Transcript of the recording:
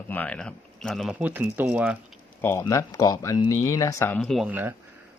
มากมายนะครับเรามาพูดถึงตัวกรอบนะกรอบอันนี้นะสามห่วงนะ